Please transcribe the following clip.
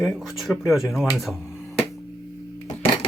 후추를 뿌려주면 완성.